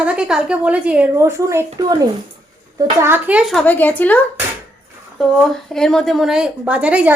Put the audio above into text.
দাদাকে কালকে বলেছি রসুন একটুও নেই, তো চা খেয়ে সবাই গেছিলো, তো এর মধ্যে মনে হয় বাজারেই।